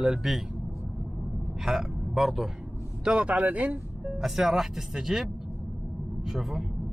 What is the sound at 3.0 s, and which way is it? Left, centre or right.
Speech, centre.